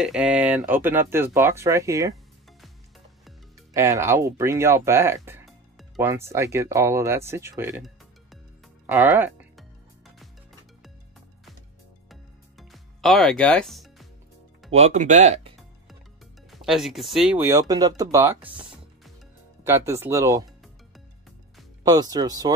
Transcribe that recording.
And open up this box right here, and I will bring y'all back once I get all of that situated. All right. All right, guys, welcome back. As you can see, we opened up the box, got this little poster of sorts.